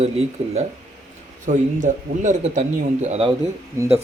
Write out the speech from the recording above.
League இல்லை. So இந்த உள்ளே இருக்க தண்ணியை வந்து, அதாவது இந்த